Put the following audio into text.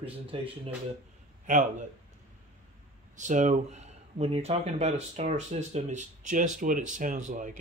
Representation of an outlet. So when you're talking about a star system, it's just what it sounds like.